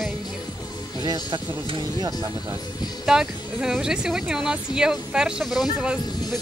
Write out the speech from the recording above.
Їх. Вже, я так розумію, є одна медаль. Так, вже сьогодні у нас є перша бронзова.